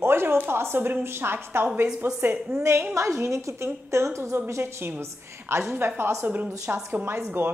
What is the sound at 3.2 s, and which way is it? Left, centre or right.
Speech, right.